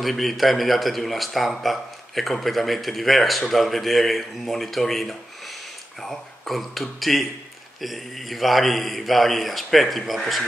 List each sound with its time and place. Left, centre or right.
0.0 s speech: centre